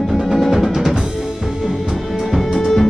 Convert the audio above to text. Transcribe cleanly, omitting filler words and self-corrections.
(no speech)